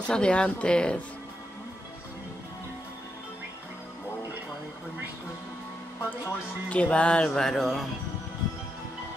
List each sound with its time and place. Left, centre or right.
0.0 s speech: centre
6.0 s speech: centre
7.2 s a sound: centre